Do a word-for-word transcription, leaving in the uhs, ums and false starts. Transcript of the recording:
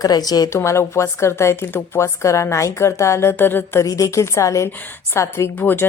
करायची आहे. तुम्हाला उपवास करता येतील तर उपवास करा, नाही करता आलं तर तरी देखील चालेल. सात्विक भोजन.